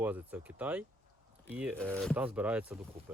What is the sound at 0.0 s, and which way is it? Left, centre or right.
Speech, centre.